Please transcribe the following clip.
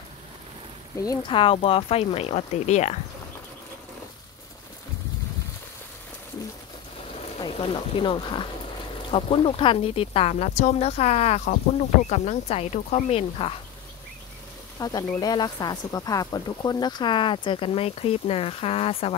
ได้ยินข่าวบ่ ไฟไหม้ออสเตรเลีย ไปก่อนดอกพี่น้องค่ะ ขอบคุณทุกท่านที่ติดตามรับชมเด้อค่ะ ขอบคุณทุกๆกำลังใจทุกคอมเมนต์ค่ะ พากันดูแลรักษาสุขภาพกันทุกคนเด้อค่ะ เจอกันใหม่คลิปหน้าค่ะ สวัส